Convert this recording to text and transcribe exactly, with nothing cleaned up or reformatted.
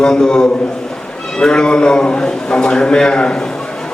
ಒಂದು ಮೇಳವನ್ನು ನಮ್ಮ ಹೆಮ್ಮೆಯ.